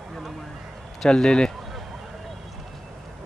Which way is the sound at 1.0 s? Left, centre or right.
Centre.